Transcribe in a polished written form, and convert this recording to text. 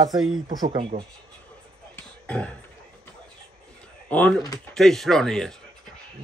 I poszukam go. On z tej strony jest.